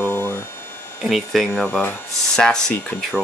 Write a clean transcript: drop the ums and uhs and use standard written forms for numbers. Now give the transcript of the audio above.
Or anything of a sassy control.